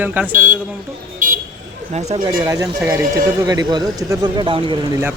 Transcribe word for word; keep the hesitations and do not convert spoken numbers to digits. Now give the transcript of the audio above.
ಕಾಣಿಸ್ತಾ ಇರೋದು ಬಂದ್ಬಿಟ್ಟು ನಾನ್ ಸ್ಟಾಪ್ ಗಾಡಿ, ರಾಜಹಂಸ ಗಾಡಿ, ಚಿತ್ರದುರ್ಗ ಡಿಪೋ ಅದು. ಚಿತ್ರದುರ್ಗ ದಾವಣಗೆರೆ ನೋಡಿ ಇಲ್ಲಿ.